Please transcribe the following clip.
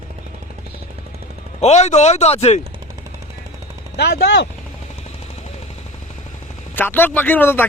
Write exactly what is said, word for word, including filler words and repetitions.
ওই তো, ওই তো আছে। দাও দাও। চাতক পাখির মতো।